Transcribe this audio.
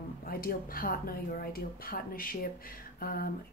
ideal partner, your ideal partnership.